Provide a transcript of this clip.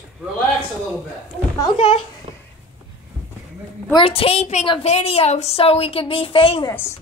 Relax a little bit. Okay. We're taping a video so we can be famous.